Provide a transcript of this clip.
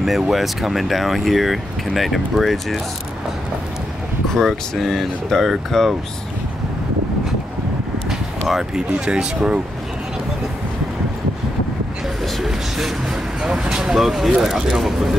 Midwest coming down here, connecting bridges. Crooks in the Third Coast. RP DJ Screw. This shit. Low key, like I think I'm gonna put this.